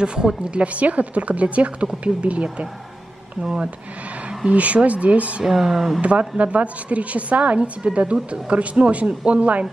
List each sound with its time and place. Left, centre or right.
0.0 s speech: right
0.7 s a woman's voice: right
4.5 s a woman's voice: right
5.4 s speech: centre
5.9 s a woman's voice: right